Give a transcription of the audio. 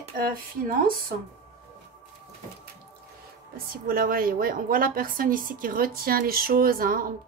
Finance. Si vous la voyez, ouais, on voit la personne ici qui retient les choses, hein.